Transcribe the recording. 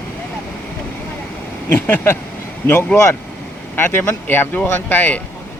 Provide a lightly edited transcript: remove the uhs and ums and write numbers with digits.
ยกรวด อาเทมันแอบอยู่ข้างใต้